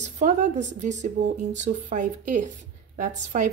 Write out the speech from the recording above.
Is further divisible into 5/8, that's 5.